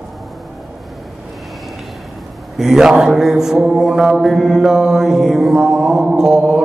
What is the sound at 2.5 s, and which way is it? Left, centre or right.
Mantra, centre.